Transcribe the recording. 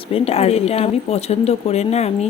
আর এটা আমি পছন্দ করে না, আমি।